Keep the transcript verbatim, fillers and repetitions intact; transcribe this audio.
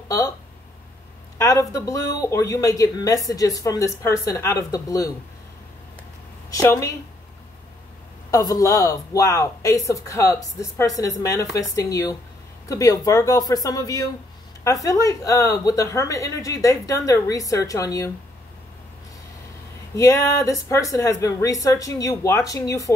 Up out of the blue, or you may get messages from this person out of the blue. Show me. Of love. Wow. Ace of Cups. This person is manifesting you. Could be a Virgo for some of you. I feel like uh, with the Hermit energy, they've done their research on you. Yeah, this person has been researching you, watching you for